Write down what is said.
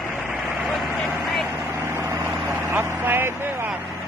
អត់បែកទេបាទ។